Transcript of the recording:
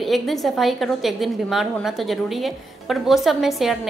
एक दिन सफाई करो तो एक दिन बीमार होना तो ज़रूरी है, पर वो सब मैं शेयर।